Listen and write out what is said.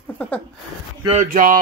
Good job.